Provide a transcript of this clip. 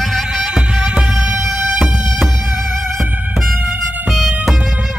(no speech)